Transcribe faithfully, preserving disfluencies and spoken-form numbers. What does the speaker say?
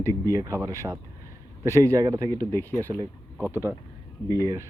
ঠিক বিয়ের খাবারের স্বাদ। তো সেই জায়গাটা থেকে একটু দেখি আসলে কতটা বিয়ের।